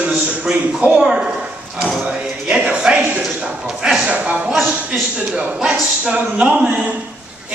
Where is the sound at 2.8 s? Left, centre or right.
Right.